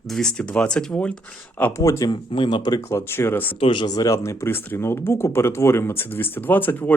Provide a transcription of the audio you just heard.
220 вольт, а потім ми, наприклад, через той же зарядний пристрій ноутбуку перетворюємо ці 220 вольт.